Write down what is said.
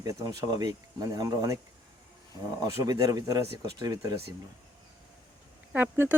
বেতন স্বাভাবিক, মানে আমরা অনেক অসুবিধার ভিতরে আছি, কষ্টের ভিতরে আছি আমরা। আপনি তো।